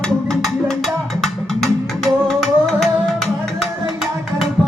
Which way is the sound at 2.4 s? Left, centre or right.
Centre.